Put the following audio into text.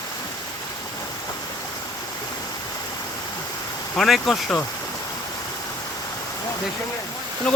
অনেক কষ্ট। কোনো।